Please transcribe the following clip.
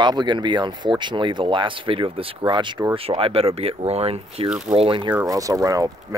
Probably going to be, unfortunately, the last video of this garage door, so I better get rolling here, or else I'll run out of